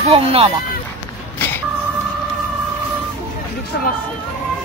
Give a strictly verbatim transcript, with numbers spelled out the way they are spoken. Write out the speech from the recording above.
Kuva mun naama. Miksi sä massi?